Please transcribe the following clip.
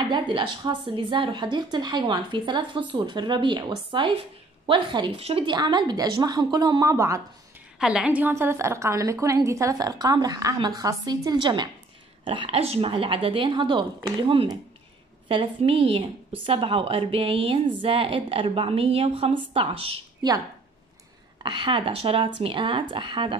عدد الأشخاص اللي زاروا حديقة الحيوان في ثلاث فصول، في الربيع والصيف والخريف. شو بدي أعمل؟ بدي أجمعهم كلهم مع بعض. هلا عندي هون ثلاث أرقام، لما يكون عندي ثلاث أرقام رح أعمل خاصية الجمع، رح أجمع العددين هدول اللي هم 347 زائد 415. يلا، أحاد عشرات مئات، أحاد.